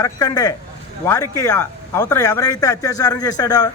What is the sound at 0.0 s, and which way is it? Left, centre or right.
Speech, centre.